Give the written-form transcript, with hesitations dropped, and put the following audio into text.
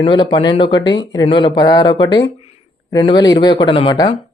2012 ఒకటి, 2016 ఒకటి, 2021 అనమాట.